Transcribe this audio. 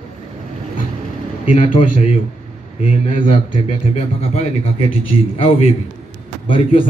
Inatosha hiyo. Naweza kutembea tembea mpaka pale nikaketi chini, au vipi? Barikiwa.